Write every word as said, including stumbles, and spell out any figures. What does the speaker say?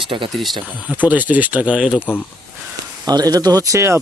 টাকা, তিরিশ টাকা, পঁচিশ তিরিশ টাকা এরকম। আর এটা তো হচ্ছে।